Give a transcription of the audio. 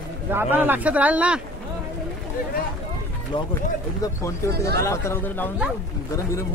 जाताना लक्षात राहील ना. तुझा फोन पे पत्रा वगैरे लावून गरम बिरम.